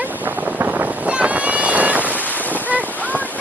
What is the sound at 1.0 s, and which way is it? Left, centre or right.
Boat, right.